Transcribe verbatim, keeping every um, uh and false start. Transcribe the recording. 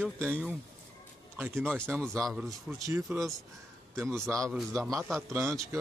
Eu tenho, aqui nós temos árvores frutíferas, temos árvores da Mata Atlântica.